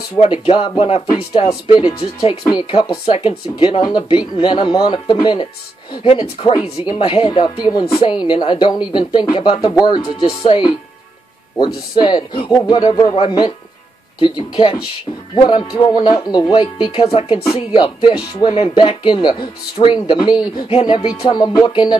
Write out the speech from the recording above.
Swear to God, when I freestyle spit, it just takes me a couple seconds to get on the beat, and then I'm on it for minutes. And it's crazy, in my head I feel insane, and I don't even think about the words I just say, or just said, or whatever I meant. Did you catch what I'm throwing out in the lake? Because I can see a fish swimming back in the stream to me, and every time I'm looking at